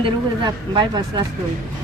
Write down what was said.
উপরে বাইপাস রাস্তা।